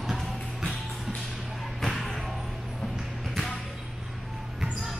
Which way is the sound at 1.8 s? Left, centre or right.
Centre.